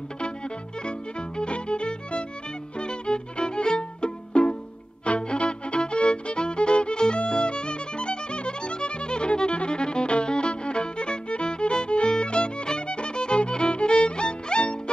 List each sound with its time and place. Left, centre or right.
0.8 s music: left
2.8 s violin: left
5.0 s music: left